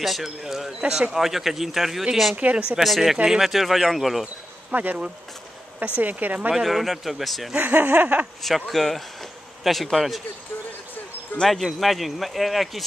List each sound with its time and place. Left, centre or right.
0.0 s speech: centre
2.3 s speech: right
2.8 s speech: centre
4.7 s speech: right
5.9 s speech: right
6.5 s speech: centre
7.5 s speech: right
8.4 s speech: centre
11.4 s speech: centre